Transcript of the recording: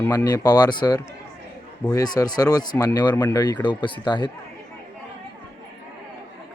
सन्माननीय Pawar sir, Bhoye sir, सर्वच मान्यवर मंडळी इकडे उपस्थित आहेत.